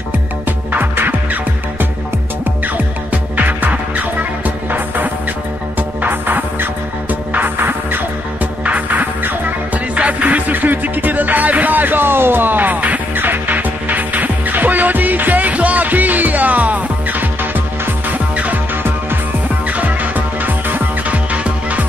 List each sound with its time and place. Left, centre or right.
0.5 s music: right
8.6 s music: right
19.7 s music: right
21.3 s music: right